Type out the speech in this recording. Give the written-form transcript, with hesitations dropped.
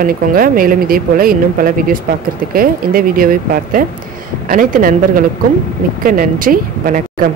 பண்ணிக்கோங்க. மேலும் இதே போல் இன்னும் பல வீடியோஸ் பார்க்குறதுக்கு இந்த வீடியோவை பார்த்த அனைத்து நண்பர்களுக்கும் மிக்க நன்றி. வணக்கம்.